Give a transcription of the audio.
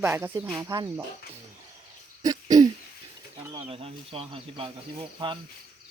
บาทก็15,000บ่ 300ละ32 50 บาทก็16,000